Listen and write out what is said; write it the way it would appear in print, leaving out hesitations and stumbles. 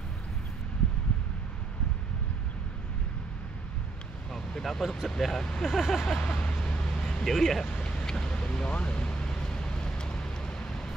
Cái đó có xúc xích đấy hả? Dữ vậy. Con gió nữa.